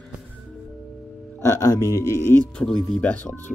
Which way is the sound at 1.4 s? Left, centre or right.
Left.